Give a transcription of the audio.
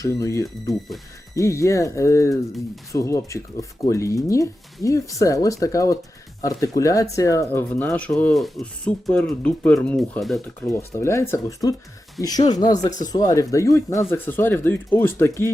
Мишиної дупи. І є суглобчик в коліні, і все. Ось така от артикуляція в нашого супер-дупер муха. Де то крило вставляється? Ось тут. І що ж нас з аксесуарів дають? Нас з аксесуарів дають ось такий.